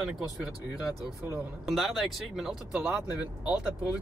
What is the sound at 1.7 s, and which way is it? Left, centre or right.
Speech, centre.